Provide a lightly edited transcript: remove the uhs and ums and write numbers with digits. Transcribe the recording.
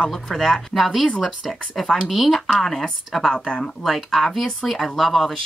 I'll look for that. Now these lipsticks, if I'm being honest about them, like obviously I love all the